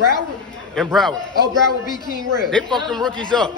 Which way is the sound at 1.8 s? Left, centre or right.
Centre.